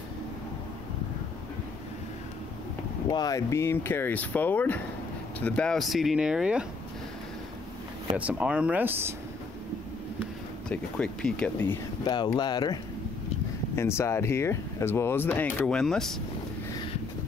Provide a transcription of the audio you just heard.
Wide beam carries forward to the bow seating area. Got some armrests. Take a quick peek at the bow ladder inside here, as well as the anchor windlass.